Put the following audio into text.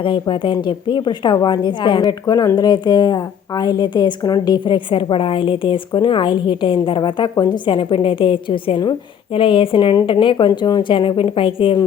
అయిపోతాయని చెప్పి ఇప్పుడు stove on చేసి ప్యాన్ పెట్టుకొని అందులో అయితే ఆయిల్ అయితే వేసుకున్నాను. డీప్ ఫ్రైకి సరిపడా ఆయిల్ అయితే వేసుకొని ఆయిల్ హీట్ అయిన తర్వాత కొంచెం శనగపిండి అయితే వేసి చూసాను. ఇలా వేసిన వెంటనే కొంచెం శనగపిండి పైకి.